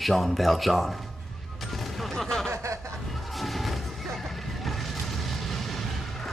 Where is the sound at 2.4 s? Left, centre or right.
Right.